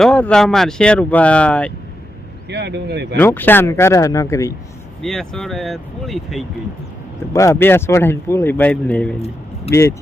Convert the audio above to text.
તો અમાર શેરુભાઈ ક્યાં ડુંગળી? નુકસાન કરે નકરી. બે સોડે પૂળી થઈ ગઈ. તો બે સોડાની પૂળી બાઈ ને આવેલી બે.